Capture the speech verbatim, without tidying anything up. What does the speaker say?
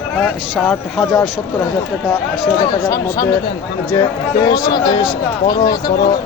ষাট হাজার, সত্তর হাজার টাকা, আশি হাজার টাকার মধ্যে যে বেশ বেশ বড় বড়।